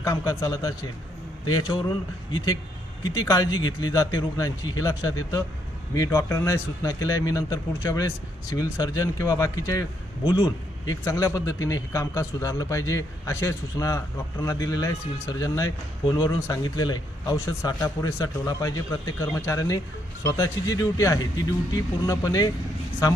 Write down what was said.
कामकाज चालत असेल तर याच्यावरून इथे किती काळजी घेतली जाते रुग्णांची हे लक्षात येतं. मी डॉक्टरांनाही सूचना केल्या आहे. मी नंतर पुढच्या वेळेस सिव्हिल सर्जन किंवा बाकीचे बोलून एक चांगल्या पद्धतीने हे कामकाज सुधारलं पाहिजे अशा सूचना डॉक्टरांना दिलेल्या आहे. सिव्हिल सर्जननाही फोनवरून सांगितलेलं आहे. औषध साठा पुरेसा ठेवला पाहिजे. प्रत्येक कर्मचाऱ्याने स्वतःची जी ड्युटी आहे ती ड्युटी पूर्णपणे.